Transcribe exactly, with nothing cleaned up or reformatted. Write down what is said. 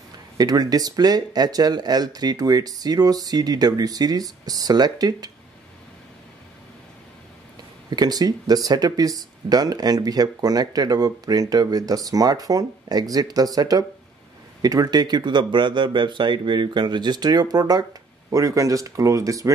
It will display H L L three two eight zero C D W series. Select it. You can see the setup is done and we have connected our printer with the smartphone. Exit the setup. It will take you to the Brother website where you can register your product, or you can just close this window.